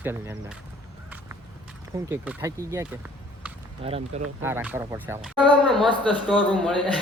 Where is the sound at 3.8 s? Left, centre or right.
Centre.